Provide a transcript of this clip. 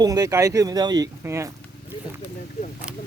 พุ่งได้ไกลขึ้นไปเดิมอีกเนี่ย อันนี้มันเป็นเครื่องปั๊มน้ำ